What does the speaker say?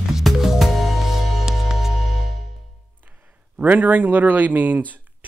Rendering literally means